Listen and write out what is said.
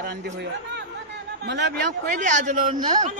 हो यो। मतलब यहाँ कोइली आजलो न।